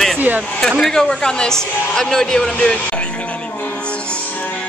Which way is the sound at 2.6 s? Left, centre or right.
Centre.